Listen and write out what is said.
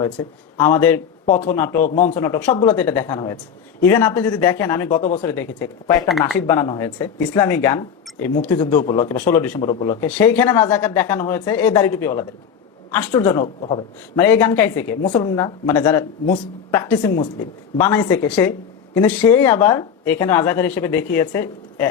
হয়েছে, আমাদের পথনাটক, মঞ্চনাটক সবগুলোতে এটা দেখানো হয়েছে। ইভেন আপনি যদি দেখেন, আমি গত বছরে দেখেছি কয়েকটা নাশিদ বানানো হয়েছে, ইসলামী গান, এই মুক্তিযুদ্ধ উপলক্ষে বা 16 ডিসেম্বর উপলক্ষে, সেইখানে রাজাকার দেখানো হয়েছে এই দাড়ি টুপিওয়ালাদেরকে। আশ্চর্যজনক হবে, মানে এই গান গাইছে কে? মুসলমান না, মানে যারা প্র্যাকটিসিং মুসলিম, বানাইছে কে? সে। কিন্তু সেই আবার এখানে রাজাকার হিসেবে দেখিয়েছে।